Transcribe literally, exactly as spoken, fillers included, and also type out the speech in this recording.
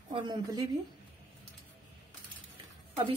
और मूंगफली भी। अभी।